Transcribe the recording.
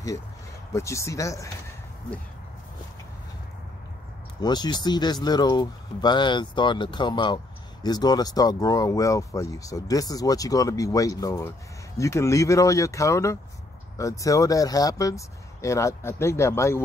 Hit. But you see that? Once you see this little vine starting to come out, it's going to start growing well for you. So this is what you're going to be waiting on. You can leave it on your counter until that happens. And I think that might